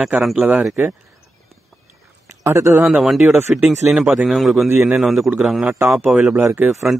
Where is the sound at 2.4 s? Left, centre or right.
Right.